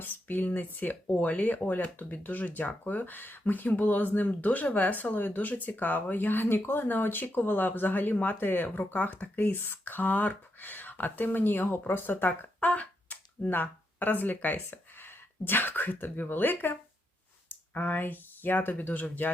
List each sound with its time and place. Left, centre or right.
0.0 s speech: left
12.5 s finger snapping: left
13.5 s speech: left